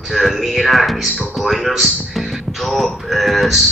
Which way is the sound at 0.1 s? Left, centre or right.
Centre.